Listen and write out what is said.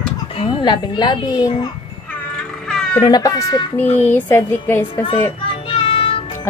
Labing-labing. Pero napaka-sweet ni Cedric, guys, kasi.